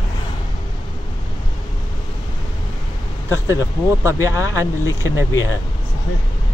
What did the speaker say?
تختلف مو الطبيعة عن اللي كنا بيها. صحيح.